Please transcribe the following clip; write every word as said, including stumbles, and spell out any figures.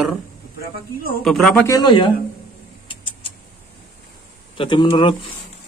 Beberapa kilo. Beberapa kilo ya. Jadi menurut.